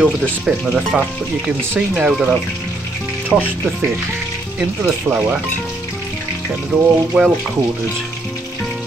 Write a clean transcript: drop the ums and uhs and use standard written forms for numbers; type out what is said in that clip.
Over the spitting of the fat, but you can see now that I've tossed the fish into the flour, getting it all well coated.